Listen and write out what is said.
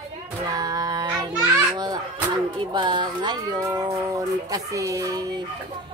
Yan, wala nang iba ngayon kasi.